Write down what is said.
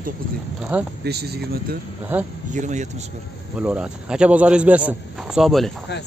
9 524 20 71. Bo'laveradi. Aka, bozoringiz bersin. Sog' bo'ling.